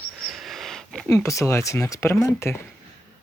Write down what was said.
Він посилається на експерименти.